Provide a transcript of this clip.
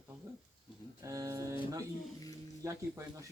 No i jakiej pojemności